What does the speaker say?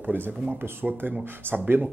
Por exemplo, uma pessoa sabendo